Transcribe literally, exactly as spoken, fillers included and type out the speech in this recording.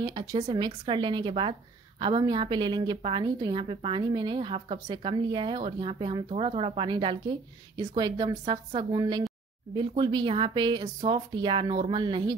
अच्छे से मिक्स कर लेने के बाद अब हम यहाँ पे ले लेंगे पानी। तो यहाँ पे पानी मैंने हाफ कप से कम लिया है और यहाँ पे हम थोड़ा थोड़ा पानी डाल के इसको एकदम सख्त सा गूंद लेंगे। बिल्कुल भी यहाँ पे सॉफ्ट या नॉर्मल नहीं।